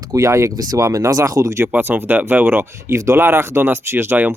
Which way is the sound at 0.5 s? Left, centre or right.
Right.